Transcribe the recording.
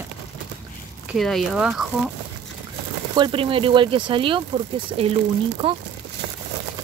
Queda ahí abajo. Fue el primero igual que salió porque es el único.